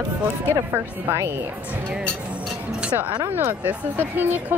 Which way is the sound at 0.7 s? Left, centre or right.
Right.